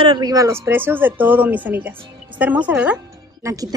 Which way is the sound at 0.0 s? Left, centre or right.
Centre.